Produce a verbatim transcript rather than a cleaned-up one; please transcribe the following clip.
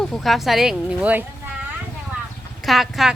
ผู้ขับซาเล้งนี่เว้ย คักคัก.